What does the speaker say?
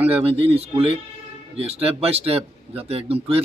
আগামী দিন স্কুলে যে step by step যাতে একদম 12